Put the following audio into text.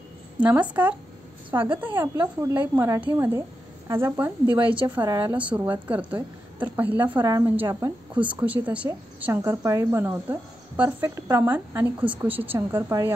नमस्कार, स्वागत आहे आपलं फूड लाईफ मराठीमध्ये. आज आपण दिवाळीच्या फराळाला सुरुवात करतोय. तर पहिला फराळ म्हणजे आपण खुसखुशीत असे शंकरपाळी बनवतोय. परफेक्ट प्रमाण आणि खुसखुशीत शंकरपाळी.